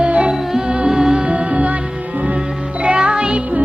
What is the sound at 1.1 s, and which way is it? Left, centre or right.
Music, right.